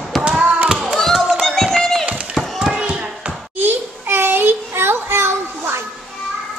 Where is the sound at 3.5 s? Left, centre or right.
Right.